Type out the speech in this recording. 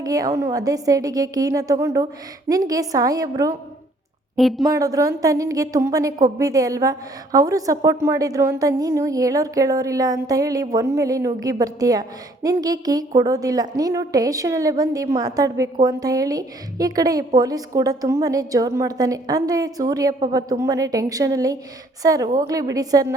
ಅವನು ಅದೇ ಸೈಡಿಗೆ ಕೀನ ತಗೊಂಡು, ನಿನಗೆ ಸಾಹೇಬ್ರು ಇದು ಮಾಡಿದ್ರು ಅಂತ ನಿನಗೆ ತುಂಬಾ ಕೊಬ್ಬಿದೆ ಅಲ್ವಾ, ಅವರು ಸಪೋರ್ಟ್ ಮಾಡಿದರು ಅಂತ ನೀನು ಹೇಳೋರು ಕೇಳೋರಿಲ್ಲ ಅಂತ ಹೇಳಿ ಒನ್ಮೇಲೆ ನುಗ್ಗಿ ಬರ್ತೀಯ, ನಿನಗೆ ಕೀ ಕೊಡೋದಿಲ್ಲ, ನೀನು ಟೇಷನಲ್ಲೇ ಬಂದು ಮಾತಾಡಬೇಕು ಅಂತ ಹೇಳಿ ಈ ಕಡೆ ಪೊಲೀಸ್ ಕೂಡ ತುಂಬಾ ಜೋರು ಮಾಡ್ತಾನೆ. ಅಂದರೆ ಸೂರ್ಯ ಪಾಪ ತುಂಬಾ ಟೆನ್ಷನಲ್ಲಿ, ಸರ್ ಹೋಗಲಿ ಬಿಡಿ ಸರ್.